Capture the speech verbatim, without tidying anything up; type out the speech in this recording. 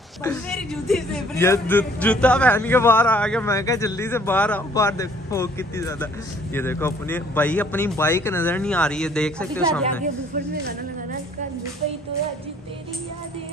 मेरी जूती से ये जूता पहन के बाहर आ गया। मैं क्या जल्दी से बाहर आओ, बाहर देखो फॉग कितनी ज्यादा। ये देखो अपनी भाई अपनी बाइक नजर नहीं आ रही है, देख सकते हो सामने। में गाना लगाना। तो।